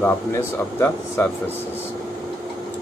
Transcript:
Roughness of the surfaces.